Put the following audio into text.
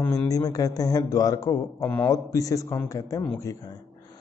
हम हिंदी में कहते हैं द्वार को और माउथ पीसेस को हम कहते हैं मुखिकाएँ।